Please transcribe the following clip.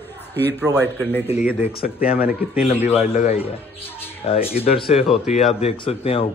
Heat provide करने के लिए देख सकते हैं मैंने कितनी लंबी वायर लगाई है, इधर से होती है, आप देख सकते हैं।